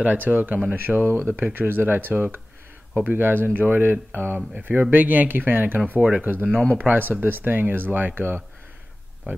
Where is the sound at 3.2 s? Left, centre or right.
Right.